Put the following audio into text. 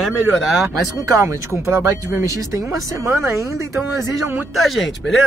Melhorar, mas com calma. A gente comprou a bike de BMX tem uma semana ainda, então não exijam muito da gente, beleza?